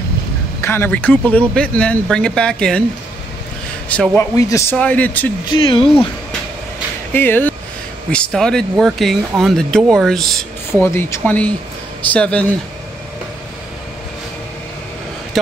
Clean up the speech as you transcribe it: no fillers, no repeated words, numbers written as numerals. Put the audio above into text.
Kind of recoup a little bit and then bring it back in. So what we decided to do is we started working on the doors for the 27